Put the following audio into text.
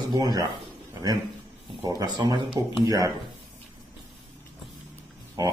Bom já, tá vendo? Vou colocar só mais um pouquinho de água. Ó.